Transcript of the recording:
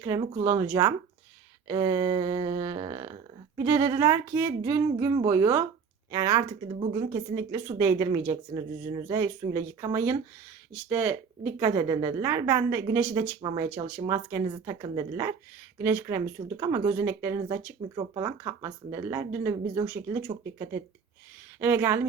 Kremi kullanacağım. Bir de dediler ki dün gün boyu, yani artık dedi bugün kesinlikle su değdirmeyeceksiniz yüzünüze. Suyla yıkamayın. İşte dikkat edin dediler. Ben de güneşe de çıkmamaya çalışın. Maskenizi takın dediler. Güneş kremi sürdük ama gözenekleriniz açık, mikrop falan kapmasın dediler. Dün de biz de o şekilde çok dikkat ettik. Eve geldim.